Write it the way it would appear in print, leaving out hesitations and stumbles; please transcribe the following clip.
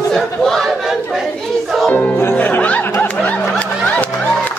Employment when he's old.